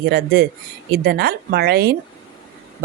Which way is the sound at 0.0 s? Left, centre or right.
Right.